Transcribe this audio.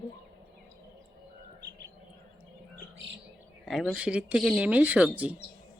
একদম সিঁড়ির থেকে নেমেই সবজি।